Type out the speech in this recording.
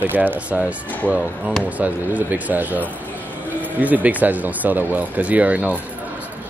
They got a size 12. I don't know what size it is. It is a big size though. Usually big sizes don't sell that well because you already know.